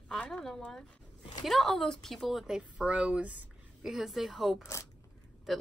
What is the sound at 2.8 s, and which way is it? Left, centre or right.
Speech, centre.